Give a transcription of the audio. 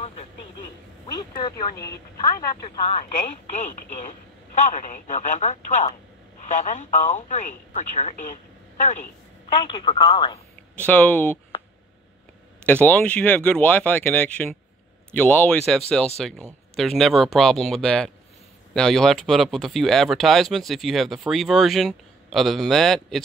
Or CDs. We serve your needs time after time. Today's date is Saturday, November 12th, 7:03. Temperature is 30. Thank you for calling. So, as long as you have good Wi-Fi connection, you'll always have cell signal. There's never a problem with that. Now, you'll have to put up with a few advertisements if you have the free version. Other than that, it's